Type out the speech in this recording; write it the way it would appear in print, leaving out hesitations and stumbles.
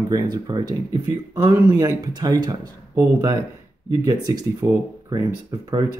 Grams of protein. If you only ate potatoes all day, you'd get 64 grams of protein.